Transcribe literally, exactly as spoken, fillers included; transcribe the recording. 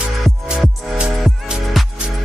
(no speech)